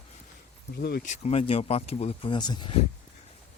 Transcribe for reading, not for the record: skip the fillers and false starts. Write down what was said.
Можливо, якісь кумедні випадки були пов'язані.